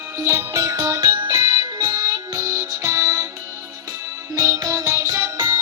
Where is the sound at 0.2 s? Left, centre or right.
Right.